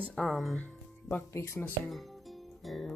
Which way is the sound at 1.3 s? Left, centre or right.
Left.